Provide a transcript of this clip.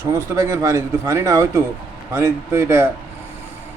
সমস্ত ব্যাঙের পানি, যদি পানি না হইতো, পানি তো এটা।